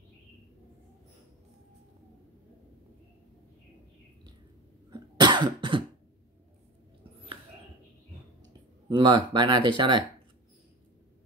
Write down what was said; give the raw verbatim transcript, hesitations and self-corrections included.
Rồi, bài này thì sao đây?